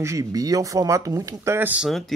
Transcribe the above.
Gibi, é um formato muito interessante.